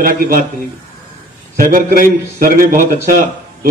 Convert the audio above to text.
तरह की बात कही। Cyber crime sir ने बहुत अच्छा।